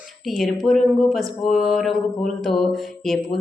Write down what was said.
ఎరుపు రంగు పసుపు రంగు పూలతో ఏ పూలు.